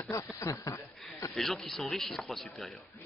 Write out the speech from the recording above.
Les gens qui sont riches, ils se croient supérieurs.